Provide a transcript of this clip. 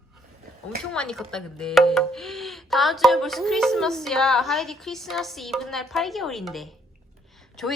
엄청 많이 컸다 근데. 다음 주에 벌써 크리스마스야. 하이디 크리스마스 이브 날 8개월인데. 조이.